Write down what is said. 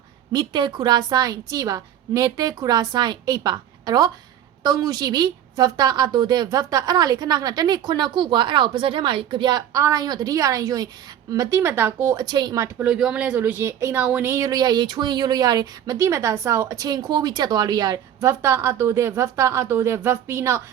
見てください ကြည့်ပါ။ 寝てください အိပ်ပါ။အဲ့တော့သုံးခုရှိပြီ။ Verb တာအတိုတဲ့ verb တာအဲ့ဒါလေးခဏခဏတနေ့ခုနှစ်ခုကွာ။အဲ့ဒါကိုပါးစပ်ထဲမှာကြပြအားတိုင်းရွတ်တတိယတိုင်းရွတ်ရင်မတိမတာကိုအချိန်မှဘယ်လိုပြောမလဲဆိုလို့ရှိရင်အိမ်သာဝင်နေရွတ်လို့ရရေချွင်းရွတ်လို့ရတယ်မတိမတာစာကိုအချိန်ခိုးပြီးကျက်သွားလို့ရတယ်။ Verb တာအတိုတဲ့ verb တာအတိုတဲ့ verb ပြီးနောက်။